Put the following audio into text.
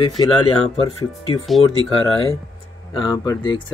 फिलहाल यहाँ पर 54 दिखा रहा है, यहाँ पर देख।